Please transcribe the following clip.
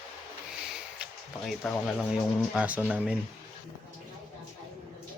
Pakita ko na lang yung aso namin.